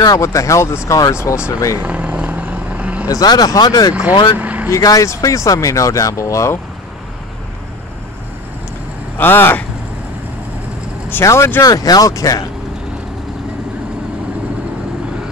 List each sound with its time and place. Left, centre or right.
0.0 s speech: left
1.8 s vehicle: right
3.1 s speech: left
3.9 s speech: right
4.6 s speech: left
5.0 s speech: left
9.2 s speech: left
11.2 s speech: left
11.6 s speech: left